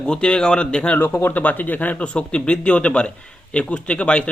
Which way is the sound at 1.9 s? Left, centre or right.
Left.